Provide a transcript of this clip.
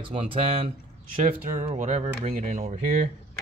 X110 shifter or whatever, bring it in over here.